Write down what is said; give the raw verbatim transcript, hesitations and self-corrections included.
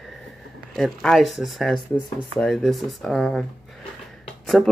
And Isis has this to say. This is um Temple.